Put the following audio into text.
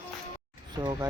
So.